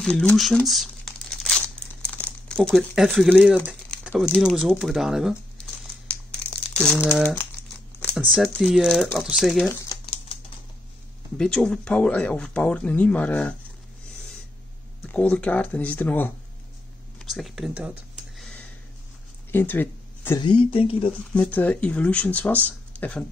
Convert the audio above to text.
Eeveelutions. Ook weer even geleden dat we die nog eens open gedaan hebben. Het is een set die, laten we zeggen, een beetje overpowered, overpowered nu niet, maar de codekaart, en die ziet er nog wel slecht geprint uit. 1, 2, 3 denk ik dat het met Eeveelutions was. Even.